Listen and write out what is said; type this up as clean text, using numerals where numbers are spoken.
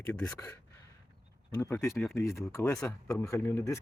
Такий диск. Вони практично як не їздили колеса, термохальмівний диск.